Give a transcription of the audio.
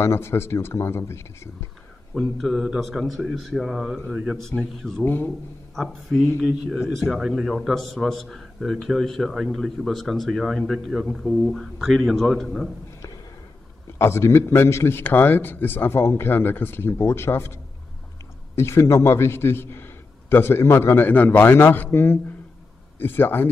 Weihnachtsfest, die uns gemeinsam wichtig sind. Und das Ganze ist ja jetzt nicht so abwegig, ist ja eigentlich auch das, was Kirche eigentlich über das ganze Jahr hinweg irgendwo predigen sollte, ne? Also die Mitmenschlichkeit ist einfach auch ein Kern der christlichen Botschaft. Ich finde nochmal wichtig, dass wir immer daran erinnern, Weihnachten ist ja eigentlich